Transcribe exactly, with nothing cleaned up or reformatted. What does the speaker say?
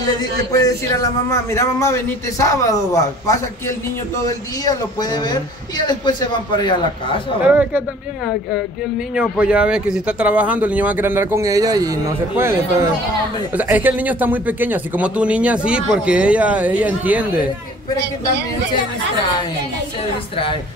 Le, le puede decir a la mamá, mira mamá, venite sábado, va. Pasa aquí el niño todo el día, lo puede ver y ya después se van para allá a la casa. Va. Pero es que también aquí el niño, pues ya ves que si está trabajando, el niño va a querer andar con ella y no se puede. Entonces, o sea, es que el niño está muy pequeño, así como tu niña sí, porque ella, ella entiende. Pero es que también se distraen, se distraen.